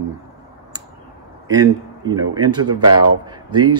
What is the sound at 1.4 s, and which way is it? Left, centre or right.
Speech, centre.